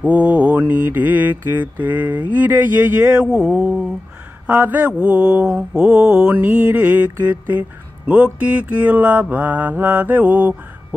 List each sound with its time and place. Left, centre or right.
0.0 s mantra: centre